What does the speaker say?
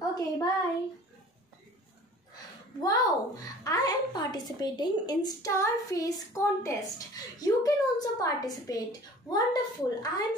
Okay, bye. Wow, I am participating in Starface contest. You can also participate. Wonderful. I am